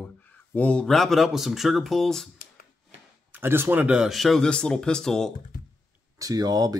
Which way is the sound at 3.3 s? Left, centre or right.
Right.